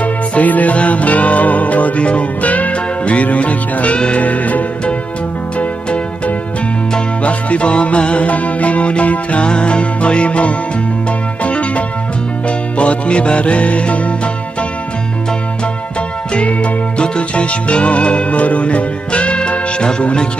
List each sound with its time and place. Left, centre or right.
0.0 s music: left
7.2 s music: left
17.0 s music: left